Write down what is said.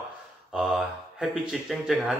햇빛이 쨍쨍한.